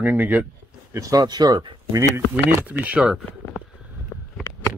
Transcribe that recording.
To get, it's not sharp. We need it to be sharp.